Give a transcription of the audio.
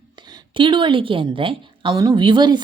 ತಿಳುವಳಿಕೆ ಅಂದರೆ ಅವನು ವಿವರಿಸ.